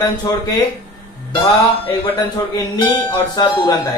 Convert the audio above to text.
Button छोड़ के धा, एक बटन छोड़ के नी और सा तुरंत आएगा।